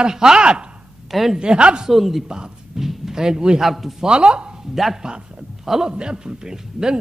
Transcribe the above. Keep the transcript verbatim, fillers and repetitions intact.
Heart, and they have shown the path, and we have to follow that path, and follow their footprints. Then.